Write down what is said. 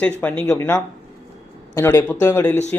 பண்ணீங்க அப்படின்னா என்னுடைய புத்தகங்களுடைய லிஸ்ட்டையும்.